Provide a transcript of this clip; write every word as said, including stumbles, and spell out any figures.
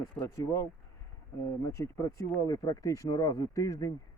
Спрацював. Е, Значить, працювали практично раз у тиждень.